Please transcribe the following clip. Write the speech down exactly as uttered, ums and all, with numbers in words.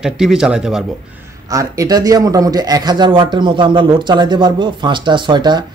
একটা টিভি চালাতে পারবো। আর এটা দিয়ে মোটামুটি এক হাজার ওয়াটের মতো আমরা লোড চালাইতে পারবো, পাঁচটা ছয়টা।